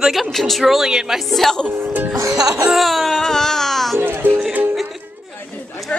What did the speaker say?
Like I'm controlling it myself.